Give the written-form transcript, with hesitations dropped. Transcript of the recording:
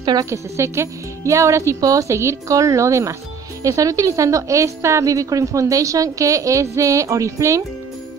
Espero a que se seque y ahora sí puedo seguir con lo demás. Estaré utilizando esta BB Cream Foundation que es de Oriflame.